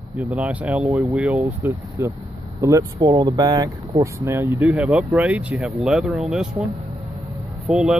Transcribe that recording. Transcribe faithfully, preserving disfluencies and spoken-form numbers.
You know, the nice alloy wheels, the, the, the lip spoiler on the back. Of course, now you do have upgrades. You have leather on this one, full leather.